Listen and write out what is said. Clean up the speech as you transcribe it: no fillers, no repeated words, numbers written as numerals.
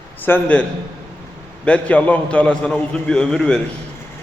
Sen der, belki Allahu Teala sana uzun bir ömür verir.